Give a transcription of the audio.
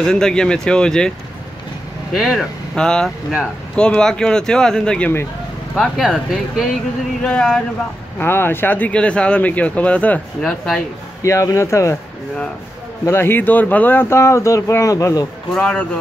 زندگيء ۾ ٿيو هجي. خير؟ ها. نه. ڪو به واقعو اهڙو ٿيو آهي زندگيء ۾؟ واقعا ته ڪيئي گذري رهيا آهن با. ها، شادي ڪهڙي سال ۾ ڪيو خبر اٿو؟ نه سائين. اها به نه اٿو؟ نه. ڀلا هي دور ڀلو يا توهان وارو دور پراڻو ڀلو؟ پراڻو دور.